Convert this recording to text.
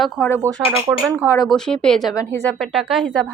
ঘরে বসে অর্ডার করবেন, ঘরে বসেই পেয়ে যাবেন। হিজাবের টাকা হিজাব।